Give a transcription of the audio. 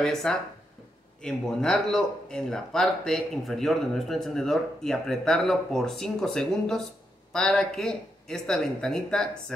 Cabeza, embonarlo en la parte inferior de nuestro encendedor y apretarlo por 5 segundos para que esta ventanita se